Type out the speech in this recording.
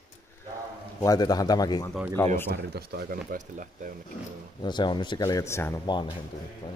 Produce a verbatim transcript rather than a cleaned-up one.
Laitetaanhan tämäkin kalusto. Toikin Leopardi tosta aika nopeasti lähtee jonnekin. No se on nyt sikäli, että sehän on vanhentunut.